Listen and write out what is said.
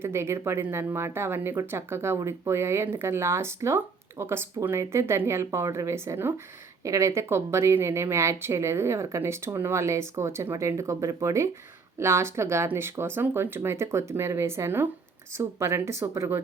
దగ్గర పడింది అనమాట. అవన్నీ కూడా చక్కగా ఉడికిపోయాయి. అందుకని లాస్ట్లో ఒక స్పూన్ అయితే ధనియాల పౌడర్ వేసాను. ఇక్కడైతే కొబ్బరి నేనేమి యాడ్ చేయలేదు, ఎవరికైనా ఇష్టం ఉన్న వాళ్ళు వేసుకోవచ్చు అనమాట ఎండు కొబ్బరి పొడి. లాస్ట్లో గార్నిష్ కోసం కొంచెం అయితే కొత్తిమీర వేసాను. సూపర్ అంటే సూపర్గా.